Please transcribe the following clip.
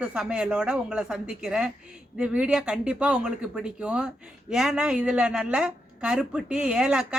சமையலோட உங்களை சந்திக்கிறேன். இந்த வீடியோ கண்டிப்பாக உங்களுக்கு பிடிக்கும். ஏன்னா இதில் நல்ல கருப்பட்டி, ஏலக்காய்.